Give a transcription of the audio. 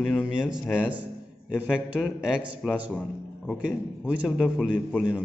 Polynomials has a factor x plus 1. Okay, which of the polynomial?